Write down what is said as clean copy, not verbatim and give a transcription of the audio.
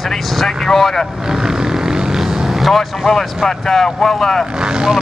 City Suzuki rider Tyson Willis, but well.